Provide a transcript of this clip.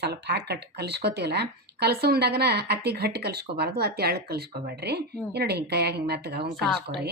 ಸ್ವಲ್ಪ ಹಾಕಿ ಕಲ್ಸ್ಕೊತೀವಲ್ಲ, ಕಲಸುಂದಾಗನ ಅತಿ ಗಟ್ಟಿ ಕಲ್ಸ್ಕೊಬಾರ್ದು, ಅತಿ ಅಳಗ್ ಕಲ್ಸ್ಕೊಬೇಡ್ರಿ. ನೋಡಿ, ಹಿಂಗೆ ಕೈಯಾಗ ಹಿಂಗೆ ಮೆತ್ತಗ ಹಂಗೆ ಕಲ್ಸ್ಕೊರಿ.